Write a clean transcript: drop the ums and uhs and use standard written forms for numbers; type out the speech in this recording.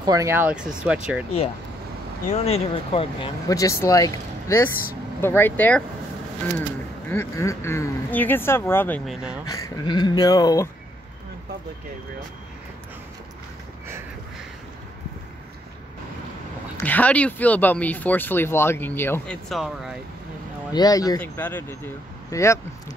Recording Alex's sweatshirt. Yeah. You don't need to record me. But just like this, but right there. You can stop rubbing me now. No. I'm in public, Gabriel. How do you feel about me forcefully vlogging you? It's all right. You know, I have nothing better to do. Yep.